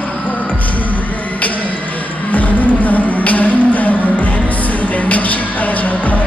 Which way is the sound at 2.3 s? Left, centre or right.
Left.